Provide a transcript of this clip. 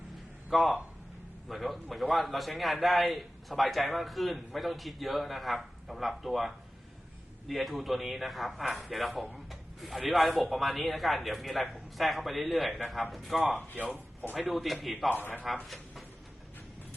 ก็ เหมือนกับว่าเราใช้งานได้สบายใจมากขึ้น ไม่ต้องคิดเยอะนะครับสำหรับตัว DI2 ตัวนี้นะครับอ่ะเดี๋ยวเราผมอธิบายระบบประมาณนี้แล้วกัน เดี๋ยวมีอะไรผมแทรกเข้าไปเรื่อยๆนะครับ ก็เดี๋ยวผมให้ดูตีนผีต่อนะครับ